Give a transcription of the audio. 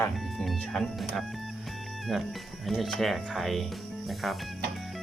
อีกหนึ่งชั้นนะครับ อันนี้แช่ไข่นะครับ